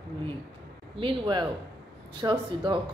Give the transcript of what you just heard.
League. Meanwhile, Chelsea don.